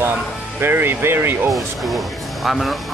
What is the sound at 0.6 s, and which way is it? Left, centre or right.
Speech, right.